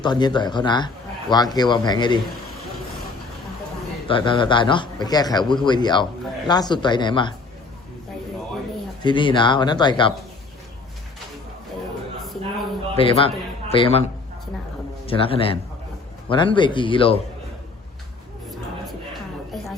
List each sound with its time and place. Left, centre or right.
0.0 s a man's voice: centre
4.1 s a man's voice: centre
9.0 s a man's voice: centre
12.2 s a sound: centre
13.0 s a man's voice: left
15.0 s speech: left